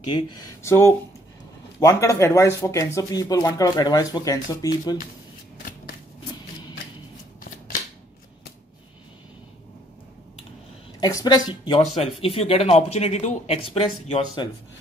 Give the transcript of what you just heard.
Okay, so one card of advice for Cancer people, one card of advice for Cancer people. Express yourself. If you get an opportunity to express yourself.